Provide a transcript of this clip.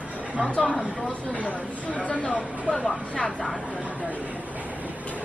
然后种很多树的，树真的会往下扎根的耶。